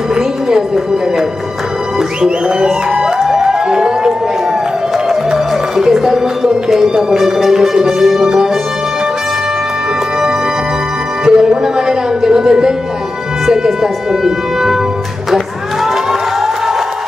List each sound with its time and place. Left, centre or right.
0.1 s music: centre
2.2 s music: centre
4.9 s speech: centre
11.2 s music: centre